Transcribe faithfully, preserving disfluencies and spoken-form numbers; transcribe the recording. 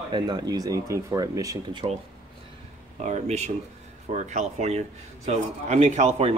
And not use anything for emission control or emission for California. So I'm in California.